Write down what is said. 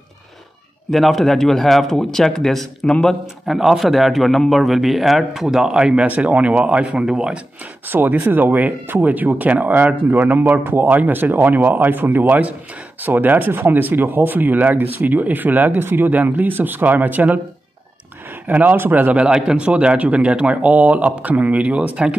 Then after that you will have to check this number, and after that your number will be added to the iMessage on your iPhone device. So this is a way through which you can add your number to iMessage on your iPhone device. So that's it from this video. Hopefully you like this video. If you like this video, then please subscribe my channel and also press the bell icon so that you can get my all upcoming videos. Thank you.